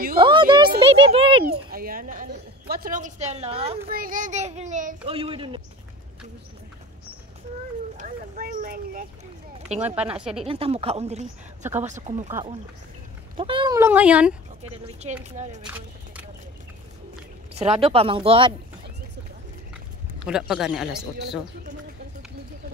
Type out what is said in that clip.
Oh, there's baby bird. Ayana, ano? What's wrong, Stella? Oh, you were the Ingon pa na siya, di lang ta mukaon diri. Sa gawas ko mukaon. Baka lang lang ngayon. Okay, then we change now. Then we're going to pick up. Sarado pa, mang God. Wala pa gani alas 8.